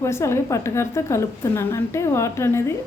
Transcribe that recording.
పోసి అలాగే పట్టకరతో కలుపుతున్నాను. అంటే వాటర్ అనేది.